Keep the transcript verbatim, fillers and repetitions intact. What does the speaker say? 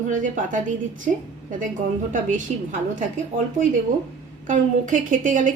গন্ধরাজের পাতা দিয়ে দিচ্ছে যাতে গন্ধটা বেশি ভালো থাকে। অল্পই দেবো, কারণ মুখে খেতে গেলে।